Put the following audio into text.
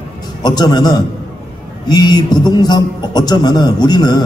어쩌면은 이 부동산, 어쩌면은 우리는.